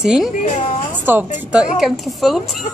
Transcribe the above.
Zien? Stop, ik heb het gefilmd.